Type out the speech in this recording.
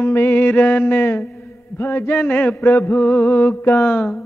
सुमिरन भजन प्रभु का।